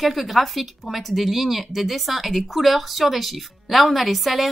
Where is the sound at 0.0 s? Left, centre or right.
Centre.